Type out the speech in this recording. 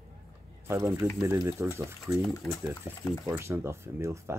500 milliliters of cream with 15% of milk fat.